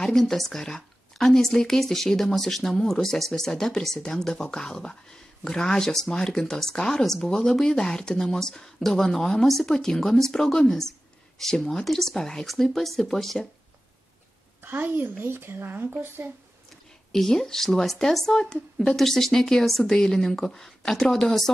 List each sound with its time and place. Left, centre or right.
0.0 s speech: centre
14.6 s speech: right
17.1 s speech: centre